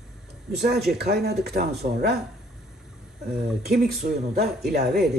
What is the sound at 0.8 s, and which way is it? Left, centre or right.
Speech, right.